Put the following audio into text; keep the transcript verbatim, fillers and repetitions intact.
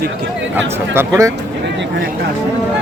আচ্ছা, তারপরে? এখানে একটা আছে।